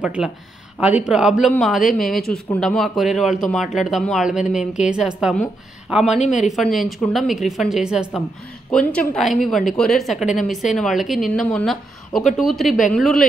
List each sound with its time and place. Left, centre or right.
0.0 s a man's voice: centre
6.0 s speech: left
6.5 s a man's voice: centre